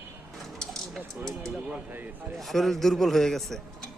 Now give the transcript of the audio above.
শরীর দুর্বল হয়ে গেছে।